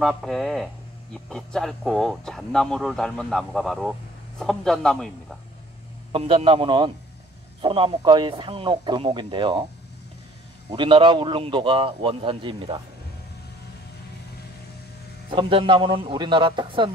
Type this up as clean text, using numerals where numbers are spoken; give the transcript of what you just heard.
앞에 잎이 짧고 잣나무를 닮은 나무가 바로 섬잣나무입니다. 섬잣나무는 소나무과의 상록 교목인데요. 우리나라 울릉도가 원산지입니다. 섬잣나무는 우리나라 특산